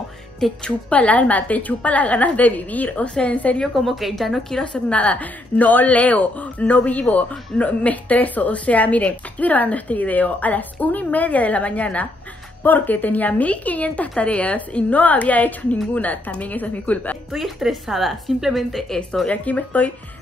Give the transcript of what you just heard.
Te chupa el alma, te chupa las ganas de vivir. O sea, en serio, como que ya no quiero hacer nada. No leo, no vivo, no, me estreso. O sea, miren, estoy grabando este video a las 1:30 de la mañana porque tenía 1500 tareas y no había hecho ninguna. También esa es mi culpa. Estoy estresada, simplemente eso. Y aquí me estoy